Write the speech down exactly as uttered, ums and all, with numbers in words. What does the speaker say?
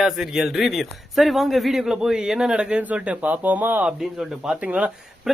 Serial review. சரி வாங்க, வீடியோக்குள்ள போய் என்ன நடக்குதுன்னு சொல்லிட்டு பாப்போமா அப்படின்னு சொல்லிட்டு பாத்தீங்கன்னா.